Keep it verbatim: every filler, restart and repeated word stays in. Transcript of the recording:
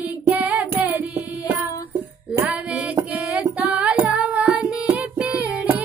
के बेरिया लावे के तलवनी। पीढ़ी।